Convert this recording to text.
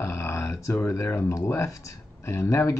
It's over there on the left. And navigate.